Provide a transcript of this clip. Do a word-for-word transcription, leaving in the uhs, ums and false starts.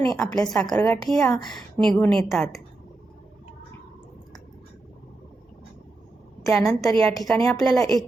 आपल्या साखरगाठी या निघून येतात. त्यानंतर या ठिकाणी आपल्याला एक.